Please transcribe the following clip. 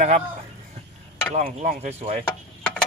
นะครับ ร่องร่องสวยๆ